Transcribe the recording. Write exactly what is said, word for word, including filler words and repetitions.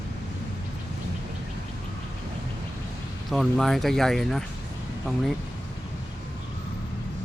ต้นไม้ก็ใหญ่นะ ตรงนี้